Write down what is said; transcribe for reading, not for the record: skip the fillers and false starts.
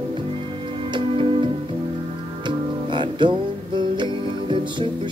I don't believe in superstition.